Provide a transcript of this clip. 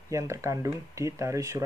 yang terkandung di tari.